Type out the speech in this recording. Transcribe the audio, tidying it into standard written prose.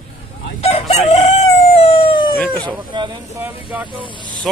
Tá vendo, pessoal? Querendo só ligar que eu... Só.